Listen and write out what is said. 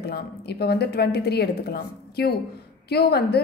இப்போ வந்து 23 எடுத்துக்கலாம். Q வந்து.